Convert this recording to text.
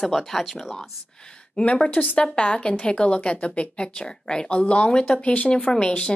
Of attachment loss. Remember to step back and take a look at the big picture, right? Along with the patient information.